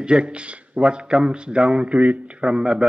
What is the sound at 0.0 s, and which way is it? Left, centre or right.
A man's voice, centre.